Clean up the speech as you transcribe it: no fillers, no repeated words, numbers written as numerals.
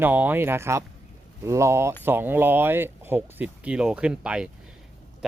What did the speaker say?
น้อยๆนะครับ260 กิโลขึ้นไป